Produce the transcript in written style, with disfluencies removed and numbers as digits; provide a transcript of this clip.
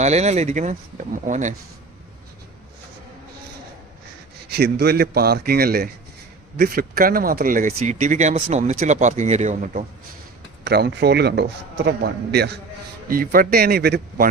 ഹിമാലയനല്ലേ ഇരിക്കണത് മോനെ. എന്ത് വലിയ പാർക്കിംഗ് അല്ലേ ഇത്. ഫ്ലിപ്കാർട്ടിന് മാത്രമല്ല CTV ക്യാമ്പസിന് ഒന്നിച്ചുള്ള പാർക്കിംഗ് ഏരിയ വന്നു കേട്ടോ. ഗ്രൗണ്ട് ഫ്ലോറിൽ കണ്ടോ എത്ര വണ്ടിയാ. ഇവിടെയാണ് ഇവർ.